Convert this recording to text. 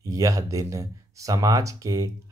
यह दिन समाज के।